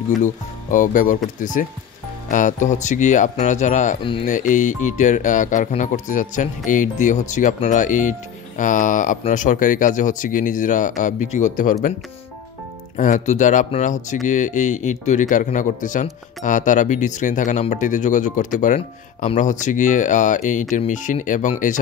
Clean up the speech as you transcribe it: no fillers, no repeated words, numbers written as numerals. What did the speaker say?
ইটগুলো ব্যবহার করতেছে। তো হচ্ছে গিয়ে আপনারা যারা এই ইটের কারখানা করতে যাচ্ছেন, এই ইট দিয়ে হচ্ছে গিয়ে আপনারা এই ইট আপনারা সরকারি কাজে হচ্ছে গিয়ে নিজেরা বিক্রি করতে পারবেন। তো যারা আপনারা হচ্ছে গিয়ে এই ইট তৈরি কারখানা করতে চান, তারা ভিডিও স্ক্রিনে থাকা নাম্বারটিতে যোগাযোগ করতে পারেন। আমরা হচ্ছে গিয়ে এই ইটের মেশিন এবং এছাড়া।